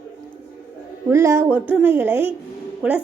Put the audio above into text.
உள்ள ஒற்றுமைகளை.